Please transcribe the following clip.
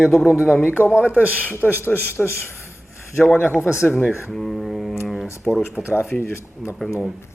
Dobrą dynamiką, ale też w działaniach ofensywnych sporo już potrafi. Gdzieś na pewno.